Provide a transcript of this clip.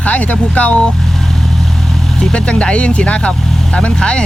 ขายให้แต่ผู้เก่า สิเป็นจังใดจังซี่นะครับแต่มันขาย